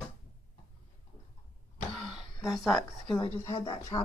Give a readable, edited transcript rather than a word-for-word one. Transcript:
That sucks because I just had that chopped.